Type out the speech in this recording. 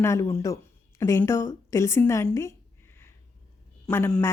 ఉండవు. అదేంటో తెలిసిందా అండి? మనం.